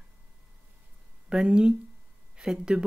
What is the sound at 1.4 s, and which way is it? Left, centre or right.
Speech, right.